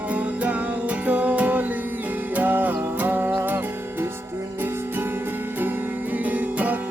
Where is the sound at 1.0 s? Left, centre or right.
Right.